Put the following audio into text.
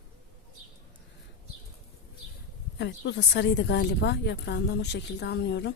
Evet, bu da sarıydı galiba. Yaprağından o şekilde anlıyorum.